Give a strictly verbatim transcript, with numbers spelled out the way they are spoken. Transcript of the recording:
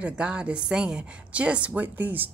Of God is saying, just with these.